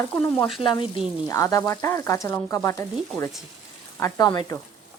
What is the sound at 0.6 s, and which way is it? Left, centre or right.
A woman's voice, left.